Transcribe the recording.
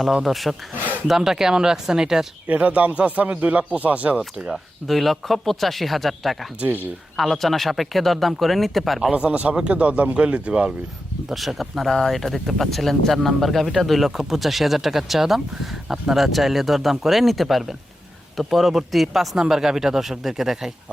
ভালো দর্শক, দামটা কেমন রাখছেন এটার? এটা দাম চাচ্ছি আমি 2,85,000 টাকা। 2,85,000 টাকা। জি জি। আলোচনা সাপেক্ষে দরদাম করে নিতে পারবে। আলোচনা সাপেক্ষে দরদাম করে নিতে পারবি। দর্শক, আপনারা এটা দেখতে পাচ্ছিলেন 4 নাম্বার গাভিটা 2,85,000 টাকার চাওয়া দাম, আপনারা চাইলে দরদাম করে নিতে পারবেন। তো পরবর্তী 5 নাম্বার গাভিটা দর্শকদেরকে দেখাই।